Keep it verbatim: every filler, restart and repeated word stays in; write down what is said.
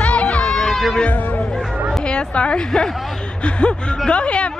Give me a Head start. Go ahead.